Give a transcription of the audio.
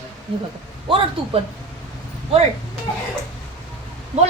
हे बघा, ओरड तू पण ओरड. बोल.